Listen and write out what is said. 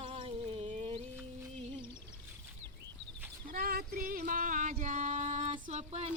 माहेरी रात्री माझ्या स्वप्नी.